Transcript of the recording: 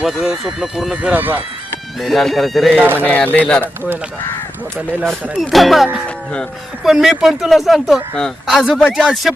स्वप्न पूर्ण कर आता. लय लाड करायचं रे म्हणे, लय लाड. होय का, लय लाड करायचं. थांबा. पण मी पण तुला सांगतो, आजोबाची आज.